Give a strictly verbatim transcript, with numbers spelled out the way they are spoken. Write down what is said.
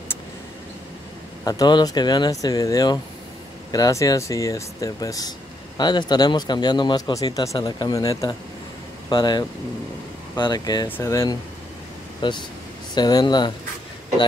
A todos los que vean este video, gracias. Y este, pues, ahí le estaremos cambiando más cositas a la camioneta para, para que se den, pues, se den la, la